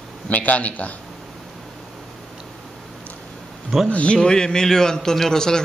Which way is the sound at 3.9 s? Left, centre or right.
Left.